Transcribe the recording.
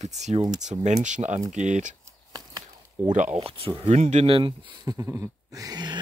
Beziehung zu Menschen angeht oder auch zu Hündinnen.